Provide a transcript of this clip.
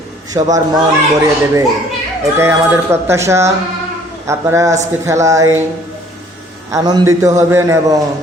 সবার মন ভরিয়ে দেবে, এটাই আমাদের প্রত্যাশা। আপনারা আজকে খেলায় আনন্দিত হবেন এবং।